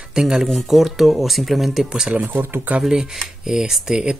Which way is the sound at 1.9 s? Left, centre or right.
Right.